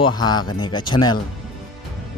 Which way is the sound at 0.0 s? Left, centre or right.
Centre.